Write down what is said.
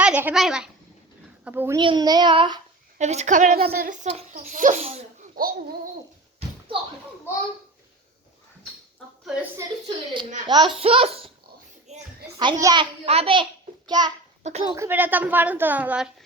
Hadi bay bay. Abi oynayalım ne ya? Evet, kameradan. Sus. Tamam. Polisleri söylerim ha. Ya sus. Hadi gel abi gel. Bakalım kameradan var mı danalar.